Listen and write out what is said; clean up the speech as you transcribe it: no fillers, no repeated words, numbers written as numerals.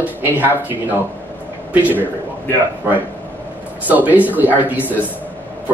And you have to, you know, pitch it very, very well. Yeah. Right. So basically, our thesis for